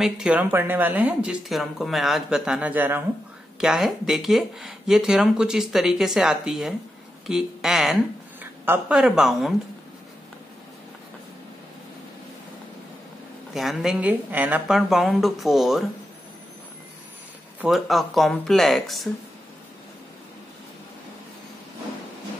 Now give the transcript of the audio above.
एक थ्योरम पढ़ने वाले हैं, जिस थ्योरम को मैं आज बताना जा रहा हूं। क्या है देखिए, ये थ्योरम कुछ इस तरीके से आती है कि an upper bound, ध्यान देंगे, an upper bound for a complex।